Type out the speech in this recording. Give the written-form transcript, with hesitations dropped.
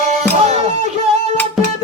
ಹೇಳತಿ.